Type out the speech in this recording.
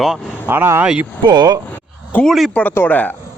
ஆனால் இப்போது கூலி படத்தோட